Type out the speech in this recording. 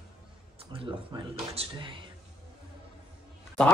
I love my look today.